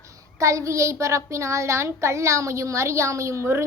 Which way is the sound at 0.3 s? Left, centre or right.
Right.